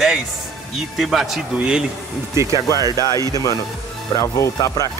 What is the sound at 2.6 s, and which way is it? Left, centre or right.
Speech, left.